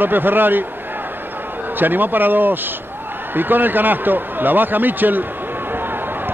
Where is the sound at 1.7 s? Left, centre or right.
Right.